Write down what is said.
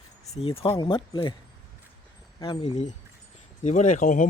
สีทองหมดเลย งามอีหลี สิบ่ได้เข้าฮ่ม